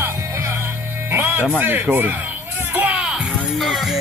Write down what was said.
That might be Cody.